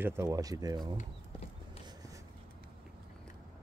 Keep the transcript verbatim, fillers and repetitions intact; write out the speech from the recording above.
하셨다고 하시네요.